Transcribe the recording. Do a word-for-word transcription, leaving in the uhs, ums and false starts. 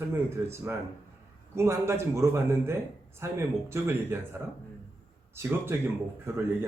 설명을 드렸지만 꿈 한 가지 물어봤는데 삶의 목적을 얘기한 사람, 음. 직업적인 목표를 얘기한.